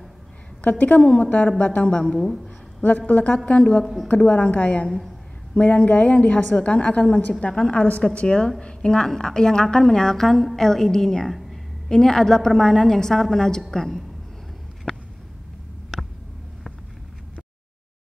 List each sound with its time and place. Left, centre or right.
0.6 s a woman's voice: left
1.9 s a woman's voice: centre
2.1 s a woman's voice: centre
3.1 s a woman's voice: left
3.8 s a woman's voice: centre
4.1 s a woman's voice: left
4.8 s a woman's voice: centre
5.5 s a woman's voice: left
7.3 s a woman's voice: centre
7.7 s a woman's voice: left; by 11.3 s centre
11.3 s a sound: centre
11.9 s a woman's voice: centre